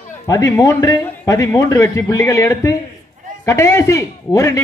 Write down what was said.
13-13 வெற்றி புள்ளிகள் எடுத்து கடைசி ஒரு.